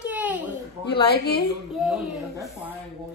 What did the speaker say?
You like it? Yeah. That's why I ain't.